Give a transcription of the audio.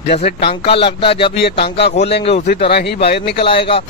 जैसे टांका लगता है, जब ये टांका खोलेंगे उसी तरह ही बाहर निकल आएगा।